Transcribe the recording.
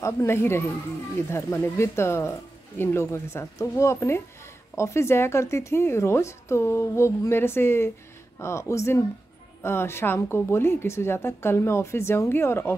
अब नहीं रहेंगी इधर, माने विथ इन लोगों के साथ। तो वो अपने ऑफिस जाया करती थी रोज़। तो वो मेरे से उस दिन शाम को बोली कि सुजाता कल मैं ऑफिस जाऊंगी और।